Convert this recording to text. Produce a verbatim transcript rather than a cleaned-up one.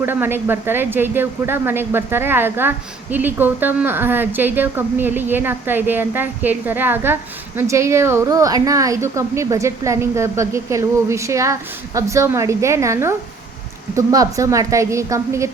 ಕೂಡ ಮನೆಗೆ ಬರ್ತಾರೆ, ಜಯದೇವ್ ಕೂಡ ಮನೆಗೆ ಬರ್ತಾರೆ. ಆಗ ಇಲ್ಲಿ ಗೌತಮ್ ಜಯದೇವ್ ಕಂಪ್ನಿಯಲ್ಲಿ ಏನಾಗ್ತಾ ಇದೆ ಅಂತ ಕೇಳ್ತಾರೆ. ಆಗ ಜಯದೇವ್ ಅವರು, ಅಣ್ಣ, ಇದು company budget planning ಬಗ್ಗೆ ಕೆಲವು ವಿಷಯ ಅಬ್ಸರ್ವ್ ಮಾಡಿದ್ದೆ, ನಾನು ತುಂಬ ಅಬ್ಸರ್ವ್ ಮಾಡ್ತಾ ಇದ್ದೀನಿ ಕಂಪ್ನಿಗೆ.